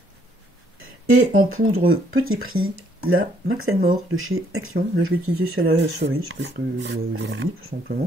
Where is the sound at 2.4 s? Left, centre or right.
Right.